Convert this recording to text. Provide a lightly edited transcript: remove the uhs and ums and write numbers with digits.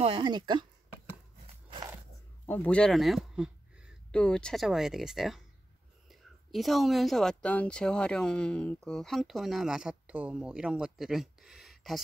하니까 모자라네요. 또 찾아와야 되겠어요. 이사 오면서 왔던 재활용 그 황토나 마사토 뭐 이런 것들은 다.